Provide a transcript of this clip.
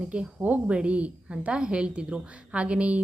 ಹೋಗಬೇಡಿ ಅಂತ ಹೇಳ್ತಿದ್ರು. ಹಾಗೆಯೇ ಈ.